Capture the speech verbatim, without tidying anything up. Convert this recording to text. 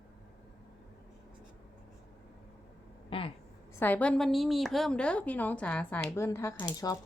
อ่ะสายเบิ้ลวันนี้มีเพิ่มเด้อพี่น้องจ๋าสายเบิ้ลถ้าใครชอบ